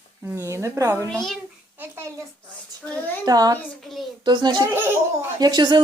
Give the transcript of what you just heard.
Ні, неправильно. Green – это листочки. Так. Is green. То значить, якщо